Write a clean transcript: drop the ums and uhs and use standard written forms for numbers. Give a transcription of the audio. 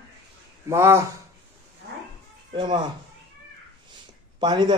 ମା, ଏ ମା, ପାନି ଦେ।